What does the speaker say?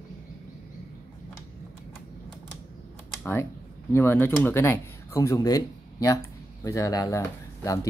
Đấy, nhưng mà nói chung là cái này không dùng đến nhá. Bây giờ là làm tí.